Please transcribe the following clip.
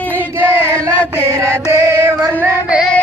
गैल तेरे देवन।